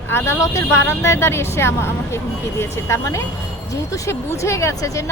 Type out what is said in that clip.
আদালতের বারান্দায় দাঁড়িয়ে সে আমাকে হুমকি দিয়েছে। তার মানে যেহেতু সে বুঝে গেছে যে।